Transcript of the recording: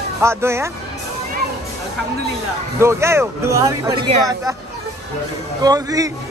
हाथ धोए हैं? अल्हम्दुलिल्लाह। धो क्या हो? दुआ भी पढ़ के आए। कौन सी?